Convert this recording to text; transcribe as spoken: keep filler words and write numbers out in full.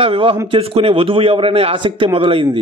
వివాహం చేసుకునే వధువు ఎవరనే ఆసక్తి మొదలైంది.